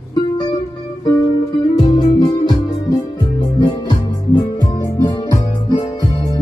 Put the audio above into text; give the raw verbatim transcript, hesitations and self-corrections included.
(no speech)